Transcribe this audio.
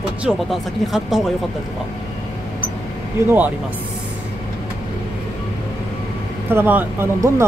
こっちをまた先に買った方が良かったりとかいうのはあります。ただまあ、どんな